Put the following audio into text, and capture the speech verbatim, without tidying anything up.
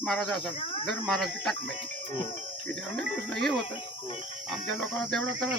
महाराज असा जर महाराज टाक माहिती विचार नाही प्रश्न हे होतं. आमच्या लोकांना तेवढा त्रास.